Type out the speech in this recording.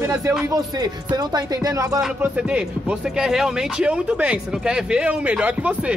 Apenas eu e você. Você não tá entendendo agora no proceder. Você quer realmente eu muito bem. Você não quer ver eu melhor que você.